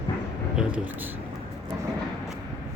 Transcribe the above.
B4.